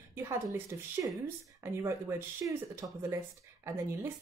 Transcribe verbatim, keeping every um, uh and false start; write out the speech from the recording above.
You had a list of shoes and you wrote the word shoes at the top of the list, and then you listed